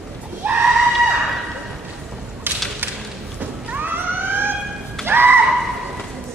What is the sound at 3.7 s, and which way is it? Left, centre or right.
Police car, right.